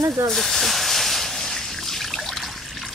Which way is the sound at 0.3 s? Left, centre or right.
Centre.